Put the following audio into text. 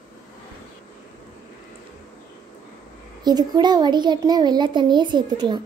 இது கூட வடிகட்டின வெள்ளை தண்ணியை சேர்த்துக்கலாம்.